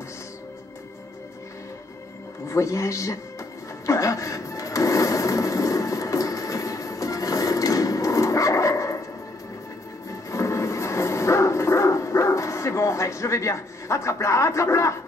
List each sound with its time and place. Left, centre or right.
2.4 s a man's voice: left
3.8 s television: left
10.3 s bow-wow: left